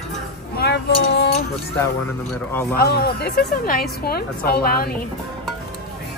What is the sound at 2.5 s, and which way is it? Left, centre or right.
Speech, centre.